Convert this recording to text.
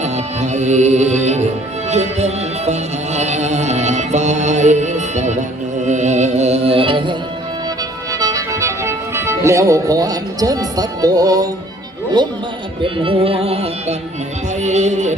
ไทย อยู่เทิงฟ้า ฝ่ายสวรรค์ แล้วขออัญเชิญสัตว์โต ลงมาเป็นหัวกันให้ภัย